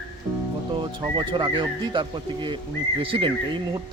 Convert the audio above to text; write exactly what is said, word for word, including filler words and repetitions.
গত ছ বছর আগে অবধি, তারপর থেকে উনি প্রেসিডেন্ট এই মুহূর্তে।